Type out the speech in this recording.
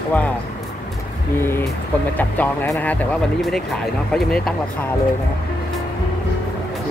เพราะว่า มีคนมาจับจองแล้วนะฮะแต่ว่าวันนี้ยังไม่ได้ขายเนาะเขายังไม่ได้ตั้งราคาเลยนะฮะ